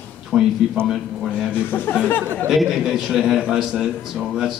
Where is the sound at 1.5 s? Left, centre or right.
Left.